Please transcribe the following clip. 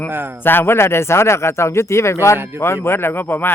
สร้างเบิดแล้วได้เสาแล้วก็ต้องยุติไปก่อน แม่นยุติ เพราะมันเบิดแล้วงบประมาณ